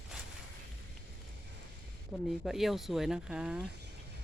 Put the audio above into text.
ต้นนี้ก็เอี้ยวสวยนะคะ